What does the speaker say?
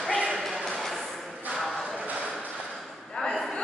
That was